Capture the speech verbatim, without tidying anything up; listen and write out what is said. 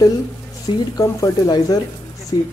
Seed cum fertilizer.